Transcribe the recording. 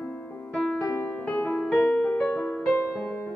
(no speech)